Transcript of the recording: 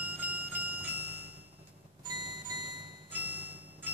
(no speech)